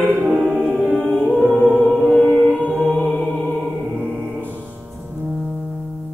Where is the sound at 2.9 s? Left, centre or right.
Left.